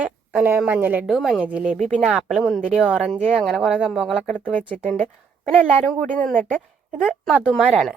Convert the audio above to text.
അങ്ങനെ മഞ്ഞ ലഡു, മഞ്ഞ ജിലേബി, പിന്നെ ആപ്പിൾ, മുന്തിരി, ഓറഞ്ച്, അങ്ങനെ കുറേ സംഭവങ്ങളൊക്കെ എടുത്ത് വെച്ചിട്ടുണ്ട്. പിന്നെ എല്ലാവരും കൂടി നിന്നിട്ട് ഇത് നാത്തൂമാരാണ്.